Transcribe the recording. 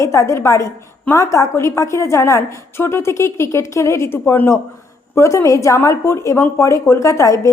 তাদের বাড়ি। মা কাকলি পাখিরা জানান, ছোট থেকেই ক্রিকেট খেলে ঋতুপর্ণ। প্রথমে জামালপুর এবং পরে কলকাতায়।